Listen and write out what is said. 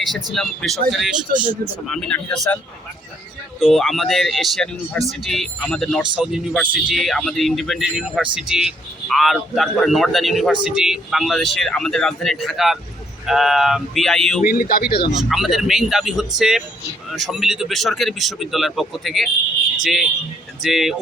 এসেছিলাম বেসরকারি, আমি নাহিদ হাসান। তো আমাদের এশিয়ান ইউনিভার্সিটি, আমাদের north south university, আমাদের ইন্ডিপেন্ডেন্ট ইউনিভার্সিটি, আর তারপরে নর্দার্ন ইউনিভার্সিটি, বাংলাদেশের আমাদের রাজধানী ঢাকার বিআইইউ। মেইনলি দাবিটা জানান। আমাদের মেইন দাবি হচ্ছে সম্মিলিত বেসরকারি বিশ্ববিদ্যালয়ের পক্ষ থেকে যে যে।